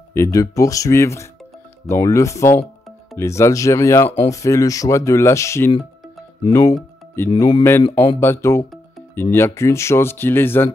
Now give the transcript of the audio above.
Et de poursuivre, dans le fond, les Algériens ont fait le choix de la Chine. Nous, ils nous mènent en bateau. Il n'y a qu'une chose qui les intéresse.